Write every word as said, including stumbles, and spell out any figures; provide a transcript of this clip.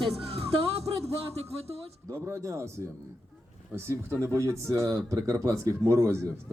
Та придбати квиточки. Доброго дня всім! Усім, хто не боїться прикарпатських морозів.